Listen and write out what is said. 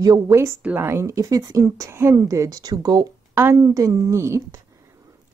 Your waistline, if it's intended to go underneath